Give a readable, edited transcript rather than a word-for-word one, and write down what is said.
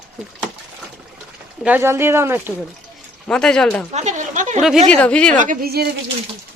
গায়ে জল দিয়ে দাও না একটু করে, মাথায় জল দাও, পুরো ভিজিয়ে দাও, ভিজিয়ে দাও। আমাকে ভিজিয়ে দেবে কিন্তু।